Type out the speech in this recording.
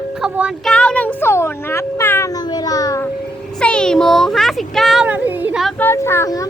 ขบวน 910 นะครับมาในเวลา4โมง59นาทีแล้วก็ทางน้ำ